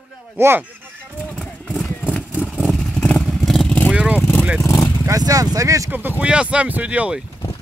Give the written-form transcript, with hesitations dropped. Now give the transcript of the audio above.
Во! Хуеровка, блядь. Костян, советчиков дохуя, сам все делай.